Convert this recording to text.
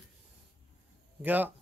كاع.